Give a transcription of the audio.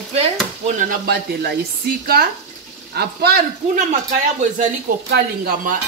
Mpe mpona nabatela esika, à part kuna makayabo ezali kokalingama.